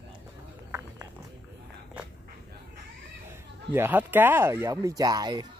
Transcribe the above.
Giờ hết cá rồi, giờ ông đi chài.